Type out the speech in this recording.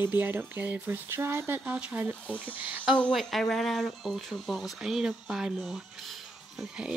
Maybe I don't get it first try, but I'll try an ultra. Oh wait, I ran out of Ultraballs. I need to buy more. Okay,